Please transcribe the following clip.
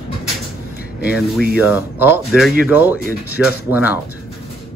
And we, oh, there you go. It just went out.